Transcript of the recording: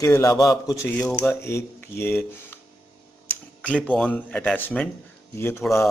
इसके अलावा आपको चाहिए होगा एक ये clip on attachment. ये थोड़ा